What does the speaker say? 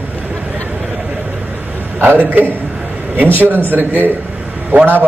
அவருக்கு இன்சூரன்ஸ் இருக்கு, போனா.